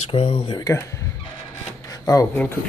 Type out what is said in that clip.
Scroll, there we go. Oh, let me quickly.